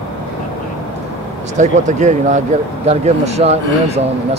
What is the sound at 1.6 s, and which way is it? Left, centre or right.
Speech, centre.